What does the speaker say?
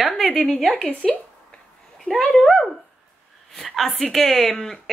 Grande tiene ya, que sí. Claro. Así que.